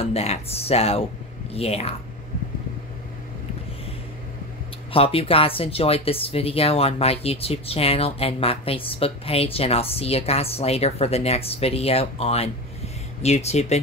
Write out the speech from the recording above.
That, so yeah. Hope you guys enjoyed this video on my YouTube channel and my Facebook page, and I'll see you guys later for the next video on YouTube and